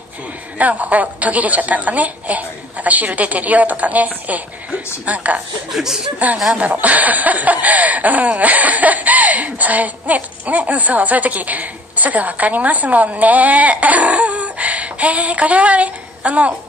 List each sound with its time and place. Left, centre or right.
0.6 s speech: right
5.7 s speech: centre
6.5 s speech: right